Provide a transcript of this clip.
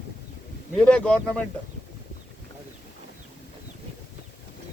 మీరే గవర్నమెంట్.